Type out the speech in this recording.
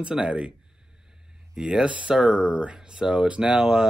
Cincinnati. Yes, sir. So it's now